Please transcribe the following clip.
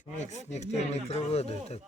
Мікс ніхто не проводить, так.